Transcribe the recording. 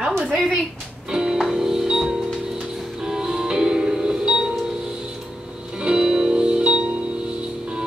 That was easy.